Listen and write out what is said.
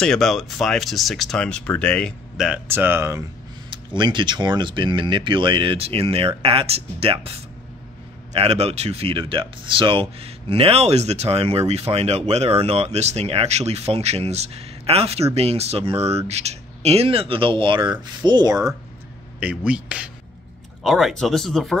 Say about 5 to 6 times per day that linkage horn has been manipulated in there at depth, at about 2 feet of depth. So now is the time where we find out whether or not this thing actually functions after being submerged in the water for a week. All right, so this is the first.